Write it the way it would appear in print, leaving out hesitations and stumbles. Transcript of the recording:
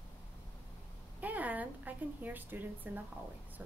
And I can hear students in the hallway, so